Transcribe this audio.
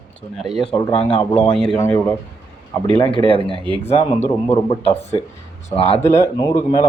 So நிறைய சொல்கிறாங்க, அவ்வளோ வாங்கியிருக்காங்க, இவ்வளோ, அப்படிலாம் கிடையாதுங்க. எக்ஸாம் வந்து ரொம்ப ரொம்ப டஃப்பு. ஸோ அதில் 100க்கு மேலே.